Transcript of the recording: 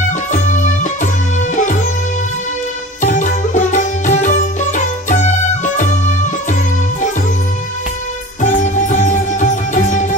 (no speech)